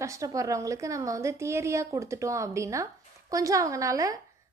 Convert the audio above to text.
கஷ்டப்படுறவங்களுக்கு நம்ம வந்து தியரியாக கொடுத்துட்டோம் அப்படின்னா கொஞ்சம் அவங்களால.